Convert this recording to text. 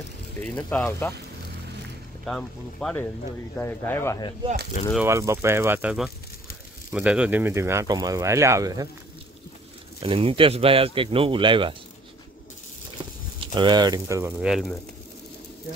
એ નતા આવતા, કામ પૂરું પાડે એ ગાય ગાયવા છે. અને જો વાલ બાપા આવ્યા હતા, બધા તો ધીમે ધીમે આંટો મારવા હાલ્યા આવે છે. અને નીતેશભાઈ આજ કંઈક નવું લાવ્યા છે, હવે વેલ્ડિંગ કરવાનું હેલ્મેટ.